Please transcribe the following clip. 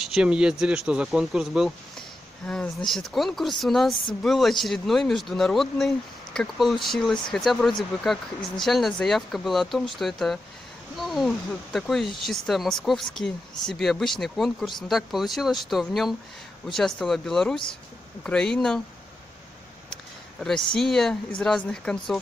С чем ездили, что за конкурс был? Значит, конкурс у нас был очередной, международный, как получилось. Хотя вроде бы как изначально заявка была о том, что это, ну, такой чисто московский себе обычный конкурс. Но так получилось, что в нем участвовала Беларусь, Украина, Россия из разных концов.